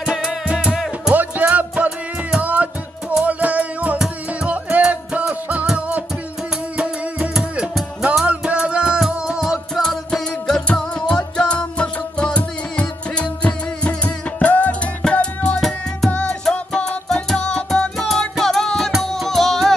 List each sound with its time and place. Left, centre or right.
0.0 s music: centre
9.8 s music: centre